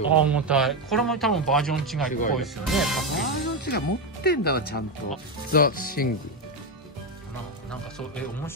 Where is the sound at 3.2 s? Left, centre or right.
Left.